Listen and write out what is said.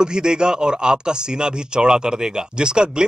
भी देगा और आपका सीना भी चौड़ा कर देगा, जिसका।